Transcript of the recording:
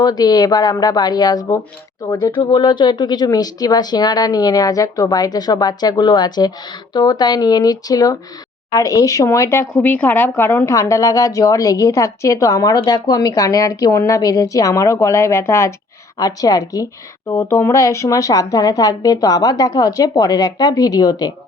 দিয়ে এবার আমরা বাড়ি আসবো। তো জেঠু বললো যে একটু কিছু মিষ্টি বা সিঙাড়া নিয়ে নেওয়া যাক, তো বাড়িতে সব বাচ্চাগুলো আছে, তো তাই নিয়ে নিচ্ছিলো। আর এই সময়টা খুবই খারাপ, কারণ ঠান্ডা লাগা জ্বর লেগেই থাকছে। তো আমারও দেখো আমি কানে আর কি ওড়না বেঁধেছি, আমারও গলায় ব্যথা আছে আর কি। তো তোমরা এই সময় সাবধানে থাকবে। তো আবার দেখা হচ্ছে পরের একটা ভিডিওতে।